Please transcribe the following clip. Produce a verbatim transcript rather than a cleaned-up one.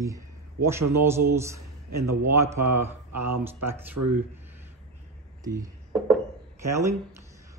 Washer nozzles and the wiper arms back through the cowling.